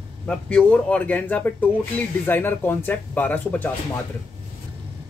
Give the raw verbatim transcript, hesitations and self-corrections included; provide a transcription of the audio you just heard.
मैं pure organza पे totally designer concept, बारह सौ पचास मात्र।